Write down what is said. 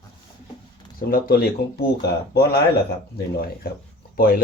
สำหรับตัวเลขของปู่ก็บ่หลายล่ะครับน้อยๆครับปล่อย